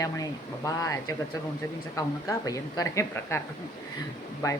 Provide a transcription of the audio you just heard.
म्हणे. बाबा, याच्या गच्चं लोणचं बिणचं खाऊ नका, भयंकर आहे प्रकार. बाय.